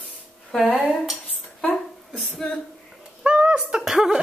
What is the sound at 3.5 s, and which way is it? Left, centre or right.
Speech, centre.